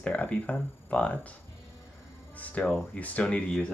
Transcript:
Their EpiPen, but still, you still need to use